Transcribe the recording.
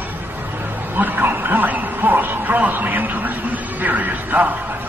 What compelling force draws me into this mysterious darkness?